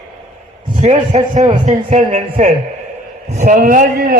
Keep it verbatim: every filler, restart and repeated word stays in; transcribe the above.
शिवछत्रपतींच्या नंतर संभाजी.